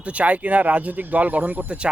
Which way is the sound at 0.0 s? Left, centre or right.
Right.